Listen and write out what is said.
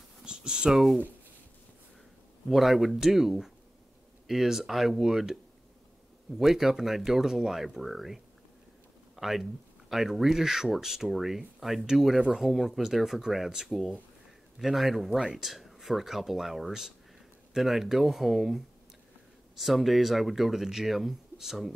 So what I would do is I would wake up and I'd go to the library. I'd read a short story. I'd do whatever homework was there for grad school. Then I'd write for a couple hours. Then I'd go home. Some days I would go to the gym.